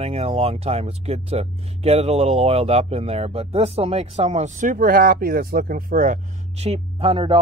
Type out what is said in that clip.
In a long time. It's good to get it a little oiled up in there, but this will make someone super happy that's looking for a cheap $100